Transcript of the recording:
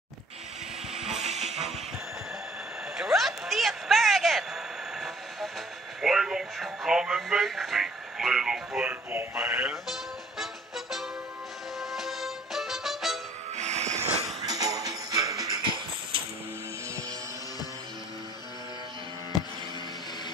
Drop the asparagus! Why don't you come and make me, little purple man?